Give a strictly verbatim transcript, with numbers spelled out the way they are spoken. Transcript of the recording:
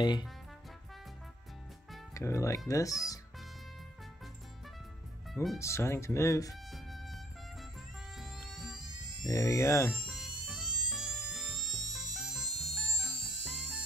Go like this. Oh, it's starting to move. There we go.